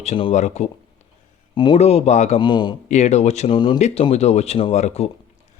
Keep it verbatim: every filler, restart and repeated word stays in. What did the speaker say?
వచనం వరకు, మూడవ భాగము ఏడవ వచనం నుండి తొమ్మిదో వచనం వరకు.